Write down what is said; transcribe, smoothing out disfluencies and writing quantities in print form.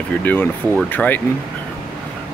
If you're doing a Ford Triton,